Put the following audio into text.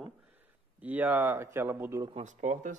E aquela moldura com as portas.